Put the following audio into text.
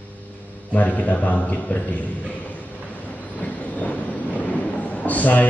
Mari kita bangkit berdiri. Saya